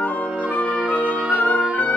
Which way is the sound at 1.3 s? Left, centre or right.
Left.